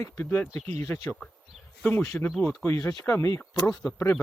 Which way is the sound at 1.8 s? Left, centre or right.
Left.